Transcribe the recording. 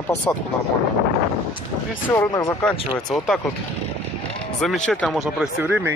Посадку нормально. И все, рынок заканчивается. Вот так вот замечательно можно провести время.